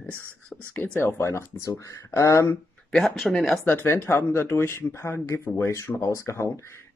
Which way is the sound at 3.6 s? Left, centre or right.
Left.